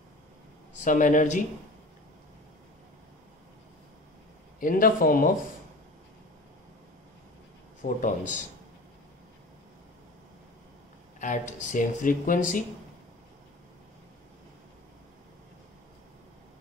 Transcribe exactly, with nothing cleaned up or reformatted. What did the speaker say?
Some energy in the form of photons at same frequency.